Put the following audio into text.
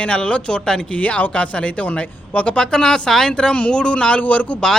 నెలలో చూడటానికి అవకాశాలు అయితే ఉన్నాయి. ఒక పక్కన సాయంత్రం 3-4 వరకు భారీ